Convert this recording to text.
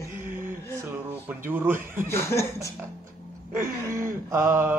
Seluruh penjuru.